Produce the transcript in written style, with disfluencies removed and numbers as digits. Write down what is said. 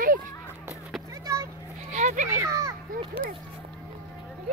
Happening.